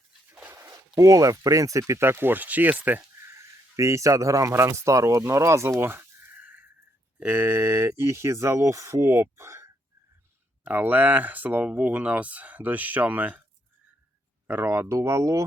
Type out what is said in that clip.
Поле, в принципі, також чисте. 50 грам гранстару одноразово. І хізалофоп. Але, слава Богу, нас дощами радувало.